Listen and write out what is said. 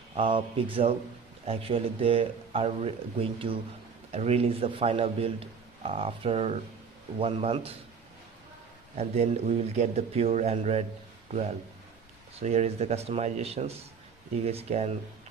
Pixel. Actually they are going to release the final build after 1 month, and then we will get the pure Android 12. So here is the customizations. You guys can